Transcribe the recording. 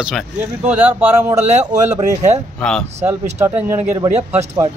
इसमें। ये भी 2012 मॉडल है, ऑयल ब्रेक है। हाँ। Self start, engine gear बढ़िया, फर्स्ट पार्टी।